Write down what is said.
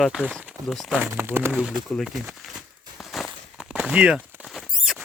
До стайні, бо не люблю, коли кінь. Є.